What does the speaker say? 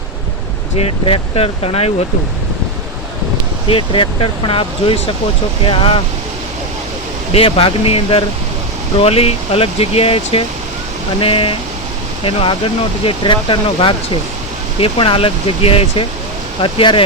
જે ટ્રેક્ટર તણાયું હતું એ ટ્રેક્ટર પણ આપ જોઈ શકો છો કે આ બે ભાગની અંદર ટ્રોલી અલગ જગ્યાએ છે અને એનો આગળનો જે ટ્રેક્ટરનો ભાગ છે એ પણ અલગ જગ્યાએ છે. અત્યારે.